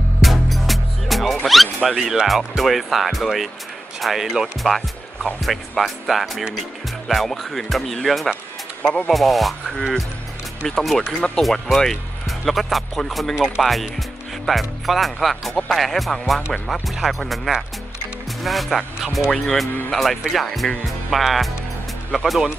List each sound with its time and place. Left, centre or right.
0.2 s music: centre
1.9 s speech: centre
8.8 s speech: left
9.1 s speech: centre
10.7 s speech: centre
11.1 s speech: left
11.4 s speech: centre